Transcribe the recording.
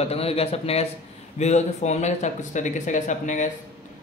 बताऊंगा गैस अपने gas Vivo के फ़ोन में गैस आप किस तरीके से गैस अपने गैस।